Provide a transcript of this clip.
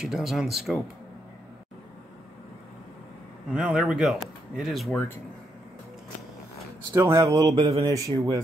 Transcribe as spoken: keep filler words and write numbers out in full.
She does on the scope. Well, there we go. It is working. Still have a little bit of an issue with